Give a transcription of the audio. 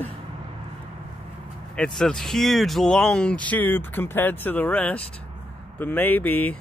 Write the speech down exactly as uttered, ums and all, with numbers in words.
It's a huge long tube compared to the rest, but maybe.